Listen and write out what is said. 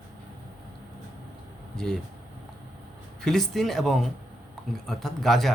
যে ফিলিস্তিন এবং অর্থাৎ গাজা।